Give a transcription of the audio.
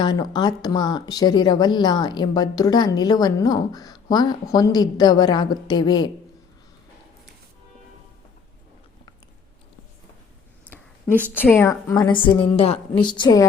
ನಾನು ಆತ್ಮ, ಶರೀರವಲ್ಲ ಎಂಬ ದೃಢ ನಿಲುವನ್ನು ಹೊಂದಿದ್ದವರಾಗುತ್ತೇವೆ. ನಿಶ್ಚಯ ಮನಸ್ಸಿನಿಂದ ನಿಶ್ಚಯ.